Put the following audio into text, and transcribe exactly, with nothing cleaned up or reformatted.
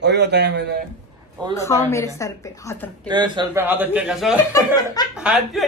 वही बताया मैंने, वही बताया खाओ मेरे सर पे हाथ रख के। तेरे सर पे हाथ रख के कैसा हाथ।